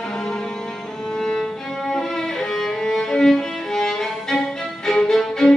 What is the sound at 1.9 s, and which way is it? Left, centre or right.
Music, centre.